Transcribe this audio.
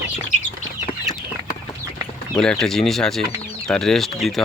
বলে একটা জিনিস আছে, তার রেস্ট দিতে।